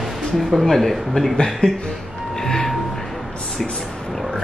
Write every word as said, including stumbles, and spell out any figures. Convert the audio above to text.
Yung pag mali, balik tayo. Sixth floor.